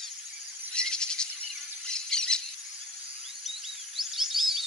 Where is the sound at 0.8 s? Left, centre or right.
Centre.